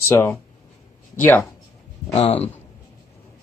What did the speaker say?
So, yeah.